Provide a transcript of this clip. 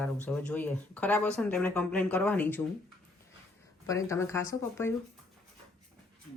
સારું છે, હવે જોઈએ. ખરાબ હશે ને તો એમને કમ્પ્લેન કરવાની છું. પણ તમે ખાશો પપૈયું?